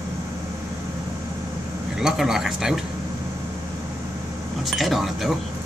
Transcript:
Looking like a stout. Nice head on it though.